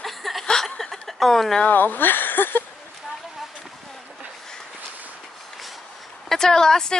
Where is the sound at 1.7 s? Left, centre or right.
Left.